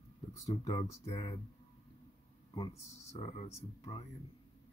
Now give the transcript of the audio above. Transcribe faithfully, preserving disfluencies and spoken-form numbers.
Look, Snoop Dogg's dad once, uh, is it Brian?